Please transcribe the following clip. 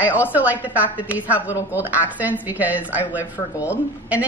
I also like the fact that these have little gold accents because I live for gold. And then